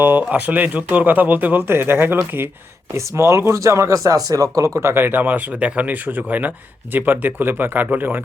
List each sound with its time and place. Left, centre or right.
0.0 s speech: right
2.9 s speech: right